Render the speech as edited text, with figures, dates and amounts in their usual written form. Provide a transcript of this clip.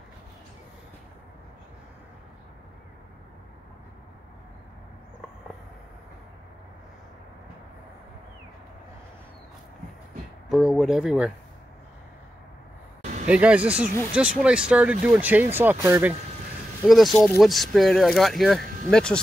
Burlwood everywhere. Hey guys, this is just when I started doing chainsaw carving. Look at this old wood spirit I got here. Mitch was